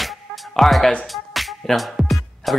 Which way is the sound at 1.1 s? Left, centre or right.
Centre.